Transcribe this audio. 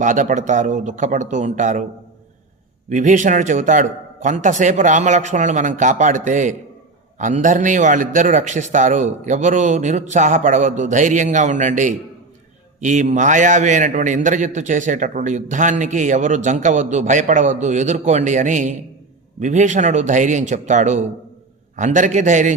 బాధపడతారు, దుఃఖపడుతూ ఉంటారు. విభీషణుడు చెబుతాడు, కొంతసేపు రామలక్ష్మణులు మనం కాపాడితే అందరినీ వాళ్ళిద్దరూ రక్షిస్తారు, ఎవరూ నిరుత్సాహపడవద్దు, ధైర్యంగా ఉండండి. ఈ మాయావి అయినటువంటి ఇంద్రజిత్తు చేసేటటువంటి యుద్ధానికి ఎవరు జంకవద్దు, భయపడవద్దు, ఎదుర్కోండి అని విభీషణుడు ధైర్యం చెప్తాడు. అందరికీ ధైర్యం.